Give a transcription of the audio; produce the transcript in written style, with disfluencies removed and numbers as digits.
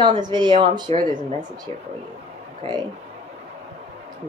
On this video, I'm sure there's a message here for you, okay?